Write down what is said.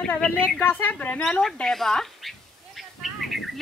Lägga säbre med lodde ba.